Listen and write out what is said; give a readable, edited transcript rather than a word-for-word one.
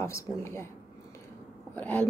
Half spoon लिया है। और।